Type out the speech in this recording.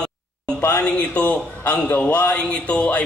Paning ito, ang gawaing ito ay